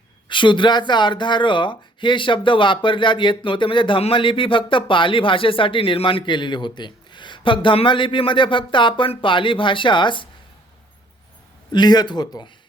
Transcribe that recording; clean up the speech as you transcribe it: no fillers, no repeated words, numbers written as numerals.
शूद्राचा अर्धा र हे शब्द वापरण्यात येत नव्हते. म्हणजे धम्मलिपी फक्त पाली भाषेसाठी निर्माण केलेली होते. फक्त धम्मलिपीमध्ये फक्त आपण पाली भाषाच लिहित होतो.